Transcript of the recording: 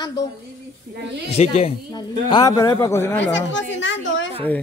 ¿Sí que? Ah, pero es para cocinarlo. Es cocinando, ¿eh? Sí.